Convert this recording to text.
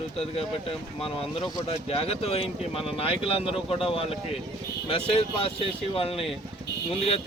జరుగుతుంది కాబట్టి మనం అందరూ కూడా జాగ్రత్త వహించి మన నాయకులందరూ కూడా వాళ్ళకి మెసేజ్ పాస్ చేసి వాళ్ళని ముందుగా.